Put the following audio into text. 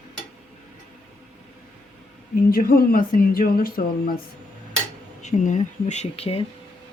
İnce olmasın, ince olursa olmaz. Şimdi bu şekil.